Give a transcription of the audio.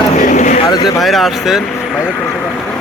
আর যে ভাইরা আসছেন, ভাইরা।